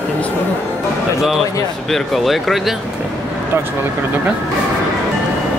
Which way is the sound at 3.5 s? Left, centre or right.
Right.